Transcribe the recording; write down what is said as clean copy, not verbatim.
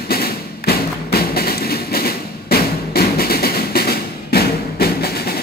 (no speech)